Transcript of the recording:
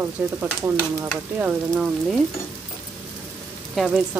ఒక చేత పట్టుకున్నాను కాబట్టి ఆ విధంగా ఉంది. క్యాబేజ్.